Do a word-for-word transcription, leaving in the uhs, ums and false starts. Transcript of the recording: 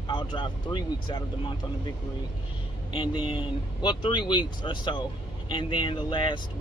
I'll drive three weeks out of the month on the big rig. And then, well, three weeks or so. And then the last